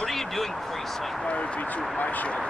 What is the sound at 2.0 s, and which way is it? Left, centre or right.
Speech, left.